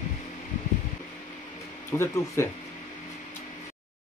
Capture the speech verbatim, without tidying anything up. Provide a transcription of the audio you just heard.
Usa tukse.